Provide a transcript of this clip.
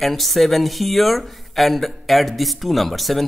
and 7 here, and add these two numbers, 7